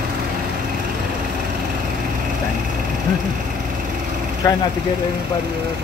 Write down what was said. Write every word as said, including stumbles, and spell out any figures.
Thanks. Try not to get anybody.